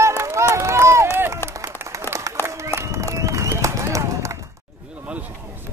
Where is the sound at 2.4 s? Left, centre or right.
Right.